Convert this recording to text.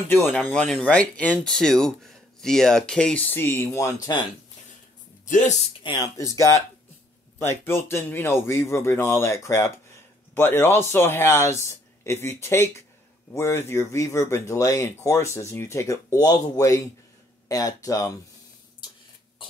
Doing, I'm running right into the KC110. This amp has got like built-in, you know, reverb and all that crap, but it also has, if you take where your reverb and delay and choruses and you take it all the way at